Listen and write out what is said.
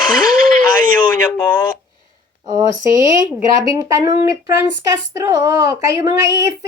Ayaw niya po. Oh, see? Grabing tanong ni France Castro. Oh, kayo mga EFF.